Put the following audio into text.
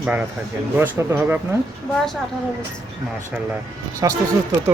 ভাড়া থাকেন। বয়স কত হবে আপনার? বয়স 18 বছর। মাশাআল্লাহ। স্বাস্থ্য সুস্থ তো?